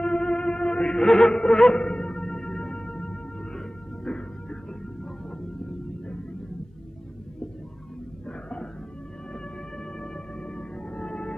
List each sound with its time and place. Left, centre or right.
0.0 s music: left
1.0 s music: centre
8.3 s a sound: left
10.5 s music: left